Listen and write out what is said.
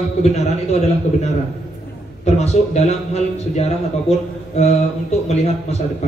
Kebenaran itu adalah kebenaran, termasuk dalam hal sejarah ataupun untuk melihat masa depan.